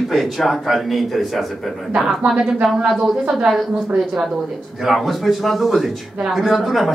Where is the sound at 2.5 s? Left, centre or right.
Centre.